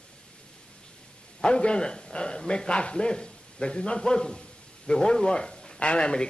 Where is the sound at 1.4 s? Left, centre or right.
Left.